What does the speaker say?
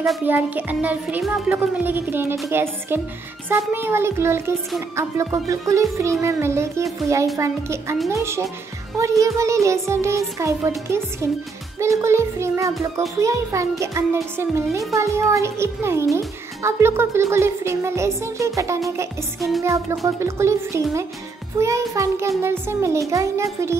PR के अंदर free में आप लोग को मिलेगी ग्रेनेड के स्किन, साथ में ये वाली ग्लोल की स्किन आप लोग को बिल्कुल ही फ्री में मिलेगी फुया इवेंट के अंदर से। और ये वाली लेजेंडरी स्काईबोर्ड की स्किन बिल्कुल ही फ्री में आप लोग को फुया इवेंट के अंदर से मिलने वाली है। और इतना ही नहीं, आप लोग को बिल्कुल ही फ्री में लेजेंडरी कटाने का स्किन भी आप लोग को बिल्कुल ही फ्री में फुया इवेंट के अंदर से मिलेगा। In free.